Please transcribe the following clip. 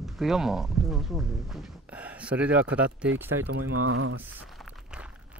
行くよ、もう。それでは下っていきたいと思います。